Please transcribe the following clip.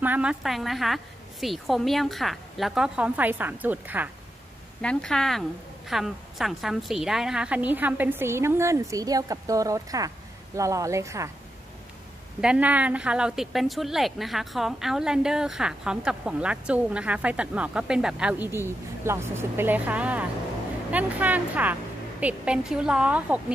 มา Mustang นะคะ สีโครเมียมค่ะ แล้วก็พร้อมไฟ 3 จุดค่ะ ด้านข้างทำสั่งทำสีได้นะคะ คันนี้ทำเป็นสีน้ำเงินสีเดียวกับตัวรถค่ะ หล่อๆเลยค่ะ ด้านหน้านะคะ เราติดเป็นชุดเหล็กนะคะของ Outlander ค่ะ พร้อมกับห่วงลากจูงนะคะ ไฟตัดหมอกก็เป็นแบบ LED หล่อสุดๆไปเลยค่ะ ด้านข้างค่ะ ติดเป็นคิ้วล้อ 6